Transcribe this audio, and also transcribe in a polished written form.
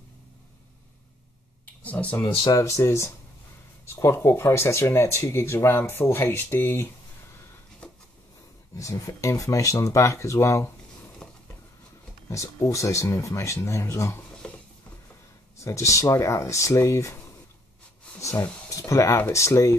So some of the services. It's quad-core processor in there, 2 gigs of RAM, full HD. There's information on the back as well. There's also some information there as well. So just slide it out of its sleeve. So just pull it out of its sleeve.